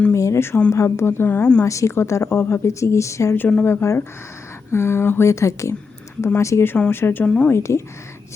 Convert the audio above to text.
জন্মের সম্ভাব্যতা মাসিকতার অভাবে চিকিৎসার জন্য ব্যবহার হয়ে থাকে বা মাসিকের সমস্যার জন্য এটি।